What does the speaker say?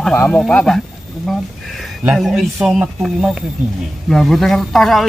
Ngamuk, Pak. Lah kok iso metu iki mau piye? Lah mboten ngertos.